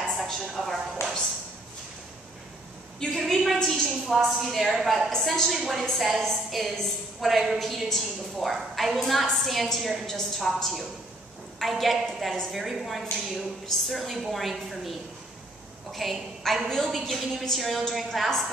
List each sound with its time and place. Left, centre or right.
0.0 s a sound: centre
3.2 s a woman's voice: centre
15.9 s a woman's voice: centre